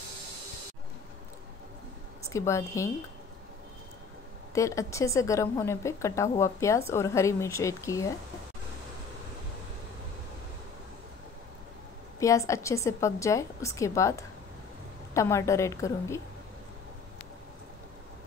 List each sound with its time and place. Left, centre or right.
2.2 s a woman's voice: centre
4.6 s a woman's voice: centre
12.2 s a woman's voice: centre